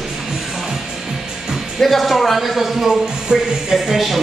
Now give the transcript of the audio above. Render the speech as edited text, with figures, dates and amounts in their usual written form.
Let's just turn around, let's just do a quick extension.